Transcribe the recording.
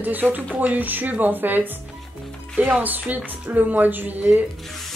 C'était surtout pour YouTube en fait. Et ensuite le mois de juillet.